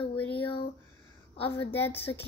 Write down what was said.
Video of a dead cicada.